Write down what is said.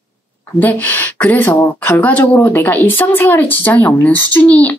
근데 그래서 결과적으로 내가 일상생활에 지장이 없는 수준이